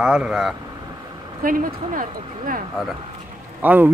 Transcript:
არა. თქვენი მოთხოვნა არ ყოფილა? არა. ანუ.